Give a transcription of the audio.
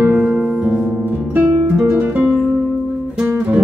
(no speech)